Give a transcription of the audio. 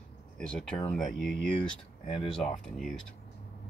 Is a term that you used and is often used.